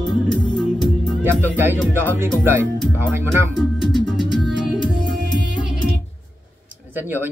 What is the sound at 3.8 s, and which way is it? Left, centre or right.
Music, centre.